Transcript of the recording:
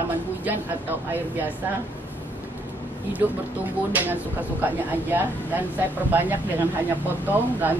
Hujan atau air biasa, hidup bertumbuh dengan suka-sukanya aja. Dan saya perbanyak dengan hanya potong dan.